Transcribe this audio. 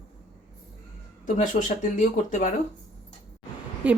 তোমরা সরষের তেল দিয়েও করতে পারো।